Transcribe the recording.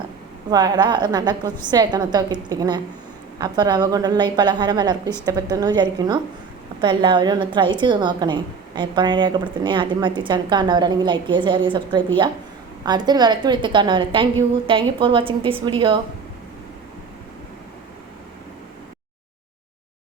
വട നല്ല ക്രിസ്പി ആയിട്ടാണ് കേട്ടോ കിട്ടിയിരിക്കണേ. അപ്പോൾ റവ കൊണ്ടുള്ള ഈ പലഹാരം എല്ലാവർക്കും ഇഷ്ടപ്പെട്ടെന്ന് വിചാരിക്കുന്നു. അപ്പോൾ എല്ലാവരും ഒന്ന് ട്രൈ ചെയ്ത് നോക്കണേ. അഭിപ്രായം രേഖപ്പെടുത്തുന്നേ. ആദ്യമായിട്ട് ചാനൽ കാണുന്നവരാണെങ്കിൽ ലൈക്ക് ചെയ്യുക, ഷെയർ ചെയ്യുക, സബ്സ്ക്രൈബ് ചെയ്യുക. അടുത്തൊരു വെറൈറ്റി വീഡിയോ കാണുന്നവരെ thank you for watching this video.